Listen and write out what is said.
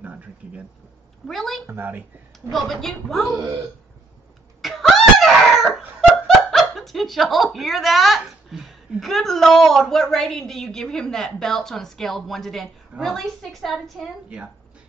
Not drink again. Really? I'm outie. Well, but you... Whoa. Connor! Did y'all hear that? Good Lord, what rating do you give him that belch on a scale of 1 to 10? Really? 6 out of 10? Yeah.